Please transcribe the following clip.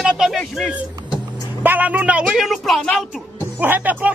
Na tua mesmice. Bala no Naui e no Planalto. O rap é.